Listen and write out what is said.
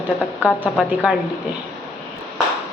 आता का चपाती काढली ते.